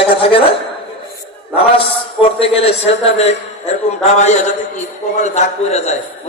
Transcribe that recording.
লেখা থাকে না? নামাজ পড়তে গেলে সেজদা দেয় এরকম দাবাইয়া, যাতে কি কপালে দাগ পড়ে যায়।